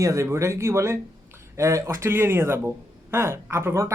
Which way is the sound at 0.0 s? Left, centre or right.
Right.